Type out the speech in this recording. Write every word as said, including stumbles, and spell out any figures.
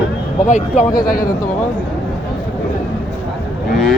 বাবা, একটু আমাকে জায়গা দেন তো বাবা।